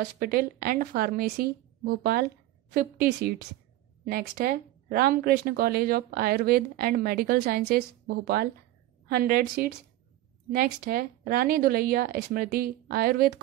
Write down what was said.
Hospital and pharmacy Bhopal 50 seats. Next है Ramakrishna college of Ayurveda and medical sciences Bhopal 100 seats. Next है रानी दुलैया स्मृति आयुर्वेद।